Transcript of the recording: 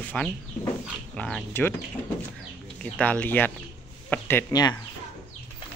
Lanjut kita lihat pedetnya.